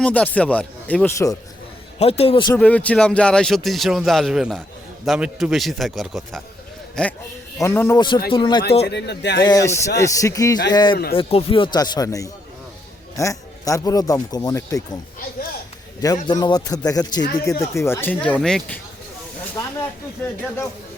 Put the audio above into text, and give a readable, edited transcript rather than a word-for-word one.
মধ্যে আসছে আবার এবছর। হয়তো এবছর ভেবেছিলাম যে 250-300-র মধ্যে আসবে না, দাম একটু বেশি থাকার কথা। হ্যাঁ, অন্যান্য বছর তুলনায় তো সিকি কফিও চাষ হয় নাই। হ্যাঁ, তারপরেও দাম কম, অনেকটাই কম। যাই হোক, ধন্যবাদ। দেখাচ্ছি এদিকে দেখতেই পাচ্ছেন যে অনেক।